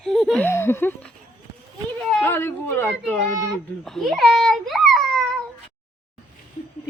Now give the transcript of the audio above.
খালি ঘুরাতে হবে ঢুক ঢুক করে।